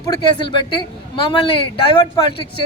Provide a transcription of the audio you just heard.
ఇప్పుడు కేసులు పెట్టి మమ్మల్ని డైవర్ట్ పాలిటిక్స్.